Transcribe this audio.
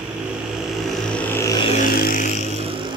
(no speech)